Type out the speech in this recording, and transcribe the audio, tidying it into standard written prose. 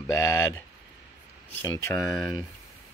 Bad. It's gonna turn.